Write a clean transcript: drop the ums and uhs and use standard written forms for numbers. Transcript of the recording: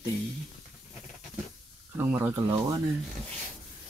ទេក្នុង100គីឡូណា។